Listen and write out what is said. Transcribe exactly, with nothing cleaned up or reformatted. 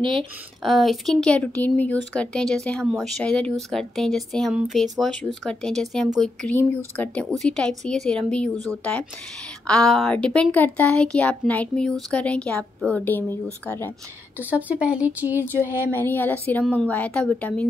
Skin care routine में use करते हैं, जैसे हम मॉइस्चराइज़र यूज़ करते हैं, जैसे हम face wash use करते हैं, जैसे हम कोई क्रीम यूज़ करते हैं, उसी टाइप से ये सीरम भी यूज़ होता है। डिपेंड करता है कि आप नाइट में यूज़ कर रहे हैं कि आप डे में यूज़ कर रहे हैं। तो सबसे पहली चीज़ जो है, मैंने ये वाला सीरम मंगवाया था विटामिन।